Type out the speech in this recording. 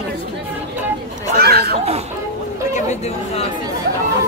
Perché vedevo.